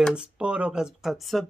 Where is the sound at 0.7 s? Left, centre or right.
Centre.